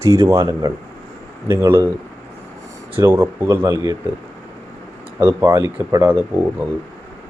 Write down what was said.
തീരുമാനങ്ങൾ, നിങ്ങൾ ചില ഉറപ്പുകൾ നൽകിയിട്ട് അത് പാലിക്കപ്പെടാതെ പോകുന്നത്.